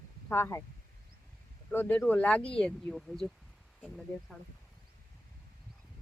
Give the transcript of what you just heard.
થાય. એટલો દેડવો લાગી ગયો હોય, જો તમને દેખાડું.